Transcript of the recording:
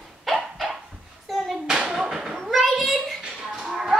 So I'm gonna go right in.